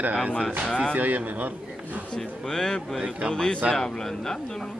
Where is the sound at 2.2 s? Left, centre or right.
Centre.